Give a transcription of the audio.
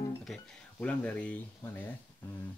Oke, ulang dari mana ya?